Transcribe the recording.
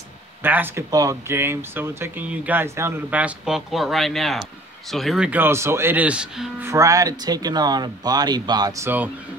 Basketball game. So we're taking you guys down to the basketball court right now. So here we go. So it is Frad taking on a Body Bot. So